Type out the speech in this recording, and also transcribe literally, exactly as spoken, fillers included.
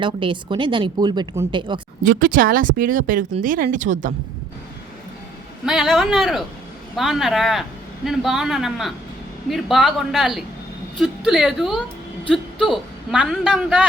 ఒకటి వేసుకొని దానికి పూలు పెట్టుకుంటే జుట్టు చాలా స్పీడ్గా పెరుగుతుంది. రండి చూద్దాం. అమ్మా ఎలా ఉన్నారు? బాగున్నారా? నేను బాగున్నానమ్మా. మీరు బాగుండాలి. జుత్తు లేదు, జుత్తు మందంగా.